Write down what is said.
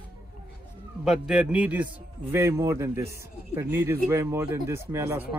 But their need is way more than this. Their need is way more than this. May Allah.